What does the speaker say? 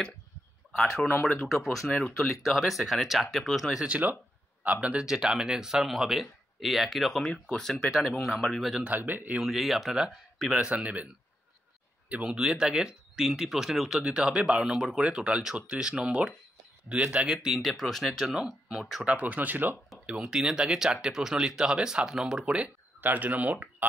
18 নম্বরে দুটো প্রশ্নের উত্তর লিখতে হবে, সেখানে 4টে প্রশ্ন এসেছিল। আপনাদের যে টার্ম এক্সাম হবে এই একই রকমই কোশ্চেন প্যাটার্ন এবং নাম্বার বিভাজন থাকবে, এই অনুযায়ী আপনারা প্রিপারেশান নেবেন। এবং দুইয়ের দাগের 3টি প্রশ্নের উত্তর দিতে হবে 12 নম্বর করে, টোটাল 36 নম্বর। দুইয়ের দাগের 3টে প্রশ্নের জন্য মোট 6টা প্রশ্ন ছিল এবং তিনের দাগে 4টে প্রশ্ন লিখতে হবে 7 নম্বর করে, তার জন্য মোট